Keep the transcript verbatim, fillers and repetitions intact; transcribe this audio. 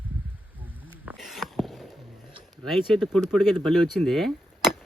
Rice అయితే పొడి పొడిగా అయితే భలే వచ్చింది.